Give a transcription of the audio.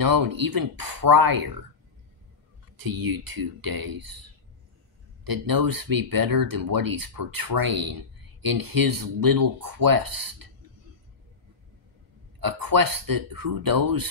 Known even prior to YouTube days that knows me better than what he's portraying in his little quest. A quest that who knows